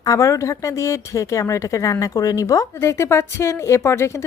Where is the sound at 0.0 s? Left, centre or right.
Left.